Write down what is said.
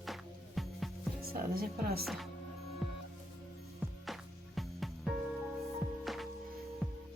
Sadece pırasa.